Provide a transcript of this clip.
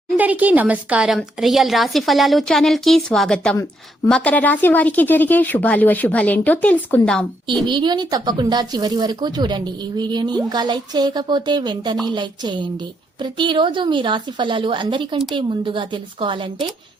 అందరికీ నమస్కారం. రియల్ రాశి ఫలాలు ఛానల్ కి స్వాగతం. మకర రాశి వారికి జరిగే శుభాలు అశుభాలేంటో తెలుసుకుందాం. ఈ వీడియోని తప్పకుండా చివరి వరకు చూడండి. ఈ వీడియోని ఇంకా లైక్ చేయకపోతే వెంటనే లైక్ చేయండి. ప్రతిరోజు మీ రాశి ఫలాలు అందరికంటే ముందుగా తెలుసుకోవాలంటే